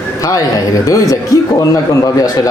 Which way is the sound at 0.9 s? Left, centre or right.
Left.